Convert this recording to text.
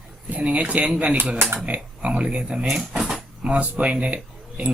இதை நீங்கள் சேஞ்ச் பண்ணிக்கொள்ளலாமே உங்களுக்கு ஏற்ற மாதிரி மவுஸ் பாயிண்ட்டு.